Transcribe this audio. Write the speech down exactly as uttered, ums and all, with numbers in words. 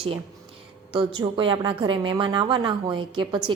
છીએ. તો જો કોઈ આપણા ઘરે મહેમાન આવવાના હોય કે પછી